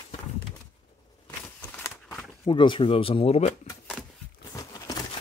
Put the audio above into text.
We'll go through those in a little bit.